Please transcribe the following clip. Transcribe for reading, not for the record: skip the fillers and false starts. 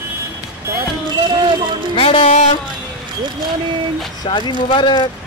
Madam, good morning, शादी मुबारक.